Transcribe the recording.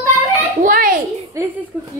Wait, this is confusing.